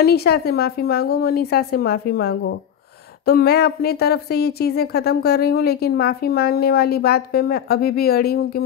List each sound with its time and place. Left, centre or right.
0.0 s speech: left